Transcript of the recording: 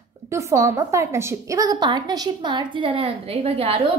To form a partnership. ಇವಾಗ partnership ಮಾಡ್ತಿದ್ದಾರೆ ಅಂದರೆ ಇವಾಗ ಯಾರೋ.